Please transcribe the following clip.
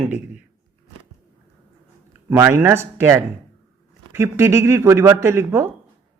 Degree minus tan 50 ডিগ্রির পরিবর্তে লিখব।